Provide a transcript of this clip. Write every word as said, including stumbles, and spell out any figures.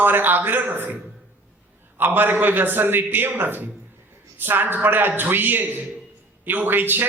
અમારે આગ્રહ નથી, અમારે કોઈ વ્યસનની ટેવ નથી, સાંજ પડે આ જોઈએ જ એવું કંઈ છે.